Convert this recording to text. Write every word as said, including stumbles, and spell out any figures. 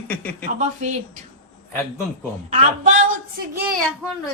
আব্বা ফিট। একদম কম। আব্বা হচ্ছে গিয়ে এখন।